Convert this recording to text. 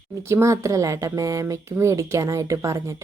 എനിക്ക് മാത്രമല്ല കേട്ടോ, മേമയ്ക്കും മേടിക്കാനായിട്ട് പറഞ്ഞിട്ട്.